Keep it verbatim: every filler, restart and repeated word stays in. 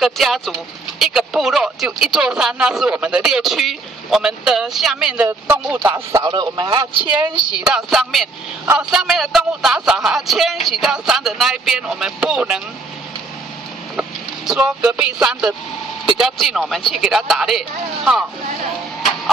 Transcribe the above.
个家族，一个部落就一座山，那是我们的猎区。我们的下面的动物打少了，我们还要迁徙到上面。哦，上面的动物打少，还要迁徙到山的那一边。我们不能说隔壁山的比较近，我们去给他打猎，哈。哦。